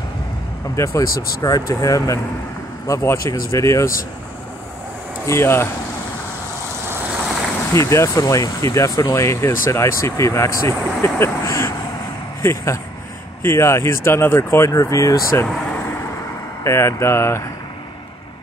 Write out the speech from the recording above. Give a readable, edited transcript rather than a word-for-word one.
I'm definitely subscribed to him and love watching his videos. He definitely is an ICP Maxi. He's done other coin reviews and.